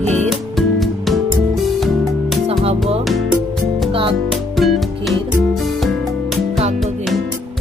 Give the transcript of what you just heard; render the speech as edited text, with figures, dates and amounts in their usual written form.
घेर, सहावं काक घेर, काकघेर.